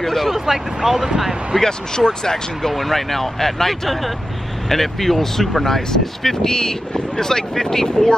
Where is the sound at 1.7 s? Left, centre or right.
Left.